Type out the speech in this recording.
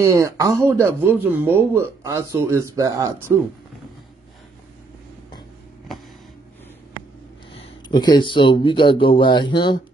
And I hope that Virgin Mobile also is back out too. Okay, so we gotta go right here.